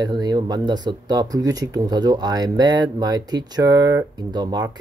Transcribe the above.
선생님은 만났었다. 불규칙 동사죠. I met my teacher in the market.